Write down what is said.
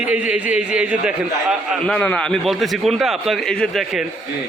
এই যে এই যে এই যে এই যে দেখেন, না না না, আমি বলতেছি কোনটা আপনার, এই যে দেখেন।